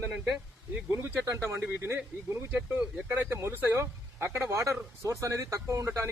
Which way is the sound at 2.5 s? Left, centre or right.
Right.